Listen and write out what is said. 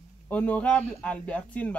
Honorable Albertine.